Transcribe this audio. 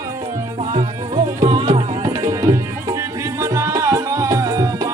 वारंवार. मुखी भीमनाम.